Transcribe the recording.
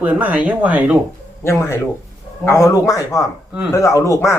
ปืนมาให้ยังบ่ให้ลูก ยังมาให้ลูก เอาลูกมาให้พร้อมเพิ่นก็เอาลูกมา